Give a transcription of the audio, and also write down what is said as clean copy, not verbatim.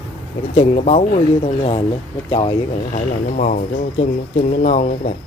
Cái chân nó bấu ở dưới thân nền đó, nó chòi với còn có thể là nó mòn cái chân nó non đó các bạn.